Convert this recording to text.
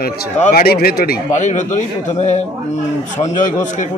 আচ্ছা, বাড়ির ভেতরেই? বাড়ির ভেতরেই প্রথমে সঞ্জয় ঘোষকে।